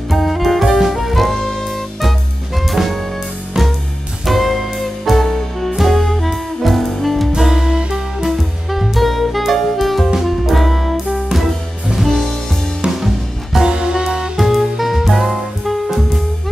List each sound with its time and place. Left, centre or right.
0.1 s music: centre
2.0 s music: centre
3.6 s music: centre
4.3 s music: centre
7.3 s music: centre
8.3 s music: centre
10.1 s music: centre
10.5 s music: centre
13.0 s music: centre
13.7 s music: right
14.3 s music: centre